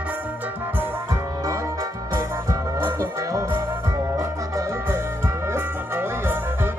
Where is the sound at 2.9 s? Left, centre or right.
Right.